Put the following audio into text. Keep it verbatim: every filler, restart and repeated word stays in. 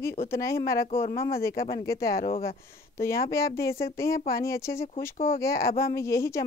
उतना ही हमारा कौरमा मज़े का बनके तैयार होगा। तो यहाँ पे आप देख सकते हैं पानी अच्छे से खुश्क हो गया। अब हम यही।